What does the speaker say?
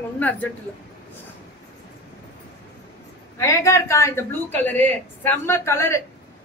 ஒன்றும் அர்ஜென்ட் இல்லை. அழகா இருக்கா இந்த ப்ளூ கலரு? செம்ம கலரு.